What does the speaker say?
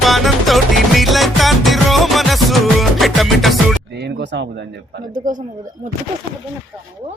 పానంతోటి నీళ్ళైతాంది రో మనసు మిట్ట మిట్ట. దేనికోసం అబద్ధం చెప్పాలి? ముద్దు కోసం, ముద్దు కోసం అబద్ధం చెప్తావు నువ్వు.